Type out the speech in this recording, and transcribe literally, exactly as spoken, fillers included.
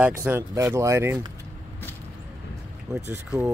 Accent bed lighting, which is cool.